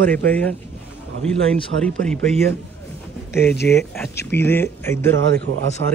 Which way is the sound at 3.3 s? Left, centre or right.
Centre.